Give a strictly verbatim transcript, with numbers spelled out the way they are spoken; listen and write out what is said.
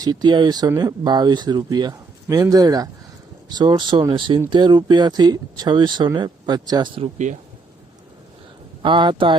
સિત્યાવીસો ને બાવીસ રૂપિયા. મેંદરડા સોળસો ને સિત્તેર રૂપિયાથી છવ્વીસો ને પચાસ રૂપિયા. આ હતા.